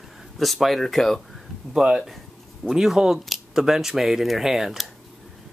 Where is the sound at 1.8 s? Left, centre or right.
Centre.